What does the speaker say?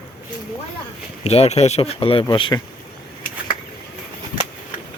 যা খায় সব ফেলায় পাশে।